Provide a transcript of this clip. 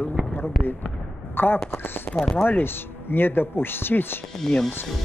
Пруды. Как старались не допустить немцев.